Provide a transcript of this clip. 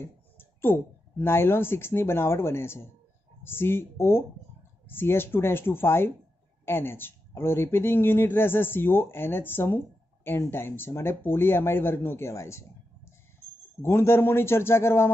તો નાયલોન 6ની બનાવટ બને છે. CO CH2 2 5 NH. આપણો રિપીટિંગ યુનિટ રહેશે CO NH સમૂહ એન ટાઈમ છે, માટે પોલીએમાઇડ વર્ગનો કહેવાય છે. ગુણધર્મોની ચર્ચા કરવામાં.